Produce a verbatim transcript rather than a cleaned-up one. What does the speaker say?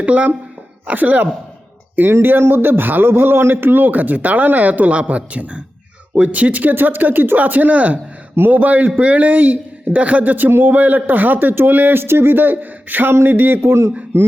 দেখলাম আসলে ইন্ডিয়ার মধ্যে ভালো ভালো অনেক লোক আছে, তারা না এত লাফাচ্ছে না। ওই ছিচকে ছাচকা কিছু আছে না, মোবাইল পেলেই দেখা যাচ্ছে মোবাইল একটা হাতে চলে এসছে বিদায় সামনে দিয়ে কোন।